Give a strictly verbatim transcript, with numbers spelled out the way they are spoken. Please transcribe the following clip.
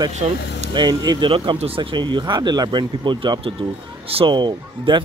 Section, and if they don't come to section, you have the librarian people job to do. So definitely.